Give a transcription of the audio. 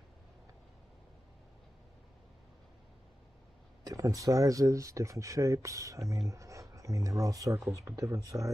Different sizes, different shapes. I mean they're all circles, but different sizes.